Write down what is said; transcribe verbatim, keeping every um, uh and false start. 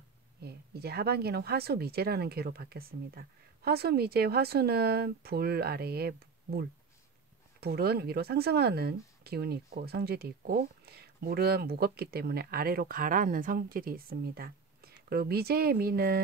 예, 이제 하반기는 화수미제라는 괘로 바뀌었습니다. 화수미제, 화수는 불 아래에 물, 불은 위로 상승하는 기운이 있고 성질이 있고, 물은 무겁기 때문에 아래로 가라앉는 성질이 있습니다. 그리고 미제의 미는